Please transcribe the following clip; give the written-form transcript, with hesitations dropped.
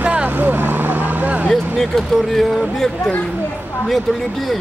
Есть некоторые объекты, нету людей.